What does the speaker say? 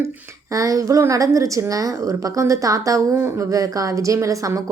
இவ்வளோ நடந்துருச்சுங்க. ஒரு பக்கம் வந்து தாத்தாவும் விஜய் மேலே செம.